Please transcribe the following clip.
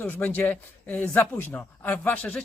To już będzie za późno, a wasze życie.